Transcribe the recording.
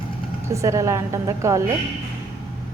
చూసారు ఎలా అంటుందో కాళ్ళు.